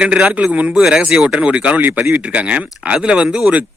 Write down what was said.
2 நாட்களுக்கு முன்பு ரகசிய ஓட்டன் ஒரு காணொலி பதிவிட்டிருக்காங்க. அதுல வந்து ஒரு